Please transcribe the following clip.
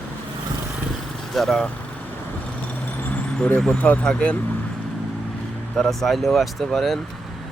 যারা দূরে কোথাও থাকেন তারা চাইলেও আসতে পারেন।